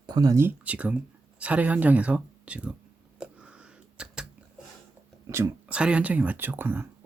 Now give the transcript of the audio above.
코난이 지금 살해 현장에서 지금 툭툭 지금 살해 현장이 맞죠, 코난?